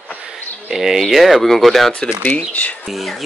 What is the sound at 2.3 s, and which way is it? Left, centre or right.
Speech, left.